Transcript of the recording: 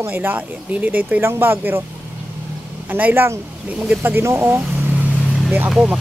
Nga ila dili dito ilang bag, pero anay lang, di man gyud ta Ginoo. Di ako.